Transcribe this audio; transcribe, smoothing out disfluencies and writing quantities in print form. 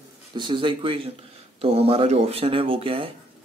This is the equation. तो हमारा जो ऑप्शन है वो क्या है?